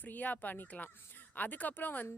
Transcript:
ஃப்ரீயாக பண்ணிக்கலாம். அதுக்கப்புறம் வந்து.